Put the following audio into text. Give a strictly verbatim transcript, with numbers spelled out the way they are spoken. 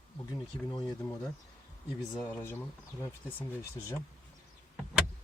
Bugün iki bin on yedi model Ibiza aracımın fren fitesini değiştireceğim.